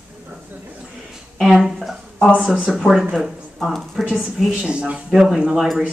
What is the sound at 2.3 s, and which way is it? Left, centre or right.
Speech, centre.